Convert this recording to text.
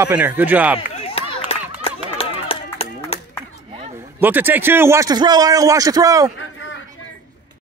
Up in there. Good job. Look to take two. Watch the throw, Ireland. Watch the throw.